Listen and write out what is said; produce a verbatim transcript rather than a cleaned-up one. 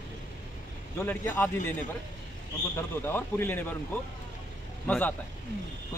जो लड़कियां आधी लेने पर उनको दर्द होता है और पूरी लेने पर उनको मजा आता है।